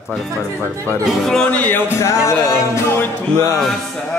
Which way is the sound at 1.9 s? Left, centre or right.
Left.